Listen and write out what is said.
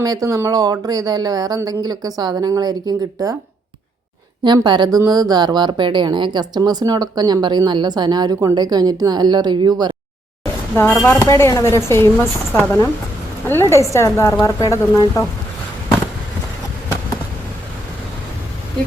സമയത്ത് നമ്മൾ ഓർഡർ ചെയ്താൽ വേറെ എന്തെങ്കിലുമൊക്കെ സാധനങ്ങളായിരിക്കും കിട്ടുക. ഞാൻ പരതുന്നത് ധാർവാർ പേടയാണ്. കസ്റ്റമേഴ്സിനോടൊക്കെ ഞാൻ പറയും നല്ല സാധനം, അവർ കൊണ്ടുപോയി കഴിഞ്ഞിട്ട് നല്ല റിവ്യൂ പറയും. ധാർവാർ പേടയാണ് ഇവരെ ഫേമസ് സാധനം. നല്ല ടേസ്റ്റാണ് ധാർവാർ പേട തിന്നാൻ കേട്ടോ. ഈ